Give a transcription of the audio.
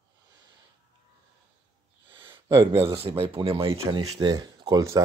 Mai urmează să-i mai punem aici niște colțare.